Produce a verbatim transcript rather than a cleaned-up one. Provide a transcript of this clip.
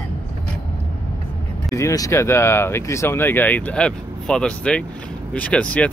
دينا شكا دا غير كليساونا كاع عيد الاب، Father's Day. وش كا سيات.